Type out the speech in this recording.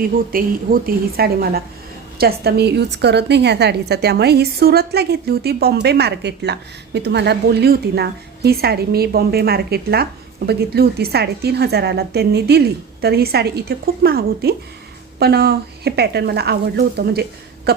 होती ही साडी. मला जास्त मी यूज करत नाही ह्या साडीचा, त्यामुळे ही सुरतला घेतली होती बॉम्बे मार्केटला. मी तुम्हाला बोलली होती ना, ही साडी मी बॉम्बे मार्केटला बघितली होती, 3500ला त्यांनी दिली. तर ही साडी इथे खूप महाग होती, पण हे पॅटर्न मला आवडलं होतं, म्हणजे.